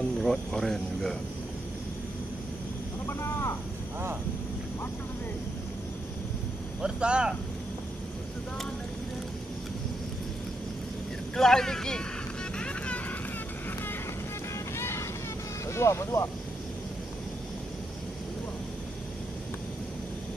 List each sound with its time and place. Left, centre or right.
0.2 s speech: centre
3.1 s a sound: left
6.8 s speech: centre
11.3 s speech: centre
12.5 s vehicle: centre
14.8 s vehicle: left
15.7 s speech: left